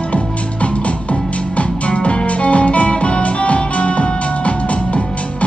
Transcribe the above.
(no speech)